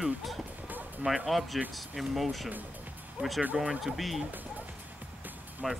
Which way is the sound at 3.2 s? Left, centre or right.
Right.